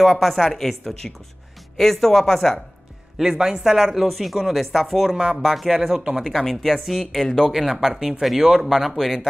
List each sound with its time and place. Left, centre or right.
0.0 s speech: centre
0.3 s speech: centre
3.2 s speech: centre
6.4 s speech: centre
7.4 s speech: centre